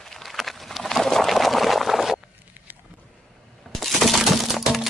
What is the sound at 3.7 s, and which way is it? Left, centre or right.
Coin, centre.